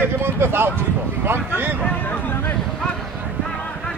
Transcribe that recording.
Que hemos empezado, chicos. Tranquilo.